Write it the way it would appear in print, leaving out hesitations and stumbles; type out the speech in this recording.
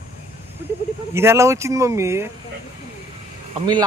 ఇది ఎలా వచ్చింది మమ్మీ? అమ్మి.